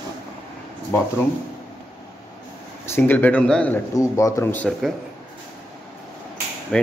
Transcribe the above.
Bathroom single bedroom தான். இதில் 2 bathrooms இருக்குது.